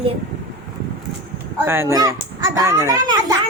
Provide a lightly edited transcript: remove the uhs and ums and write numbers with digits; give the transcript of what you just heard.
എങ്ങനെ? എങ്ങനെ?